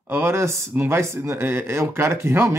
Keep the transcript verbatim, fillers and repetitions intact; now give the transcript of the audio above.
Horas, não vai ser, é, é o cara que realmente